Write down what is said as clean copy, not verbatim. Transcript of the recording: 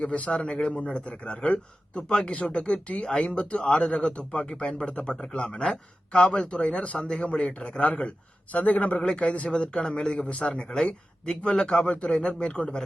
விசாரணைகளை முன்னெடுத்திருக்கிறார்கள். துப்பாக்கி சூட்டுக்கு T56 ரக துப்பாக்கி பயன்படுத்தப்பட்டிருக்கலாம் என காவல்துறையினர் சந்தேகம் வெளியிட்டிருக்கிறார்கள். சந்தேக நபர்களை கைது செய்வதற்கான மேலதிக விசாரணைகளை திக்வெல்ல காவல்துறையினர் மேற்கொண்டு.